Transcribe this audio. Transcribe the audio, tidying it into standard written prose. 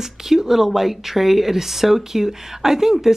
This cute little white tray. It is so cute. I think this